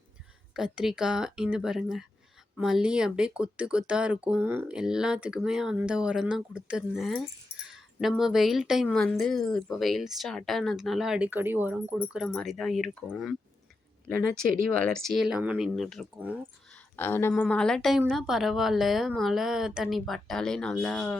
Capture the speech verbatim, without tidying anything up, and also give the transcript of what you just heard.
கத்திரிக்காய் இந்த பாருங்கள், மல்லி அப்படியே கொத்து கொத்தாக இருக்கும். எல்லாத்துக்குமே அந்த உரம் தான் கொடுத்துருந்தேன். நம்ம வெயில் டைம் வந்து இப்போ வெயில் ஸ்டார்ட் ஆனதுனால அடிக்கடி உரம் கொடுக்குற மாதிரி தான் இருக்கும். இல்லைன்னா செடி வளர்ச்சியே இல்லாமல் நின்றுட்ருக்கும். நம்ம மழை டைம்னால் பரவாயில்ல, மழை தண்ணி பட்டாலே நல்லா.